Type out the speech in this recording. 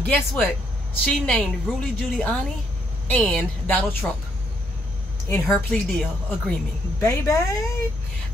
Guess what? She named Rudy Giuliani and Donald Trump in her plea deal agreement. Baby.